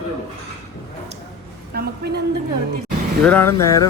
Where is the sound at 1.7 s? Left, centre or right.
Right.